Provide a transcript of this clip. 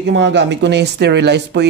Yung mga gamit ko na sterilize po.